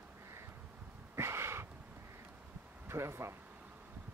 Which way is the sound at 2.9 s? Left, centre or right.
Right.